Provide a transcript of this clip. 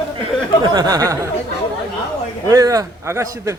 우리 아가씨들.